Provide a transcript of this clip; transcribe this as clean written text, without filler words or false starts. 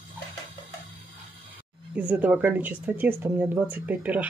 Из этого количества теста у меня 25 пирожков.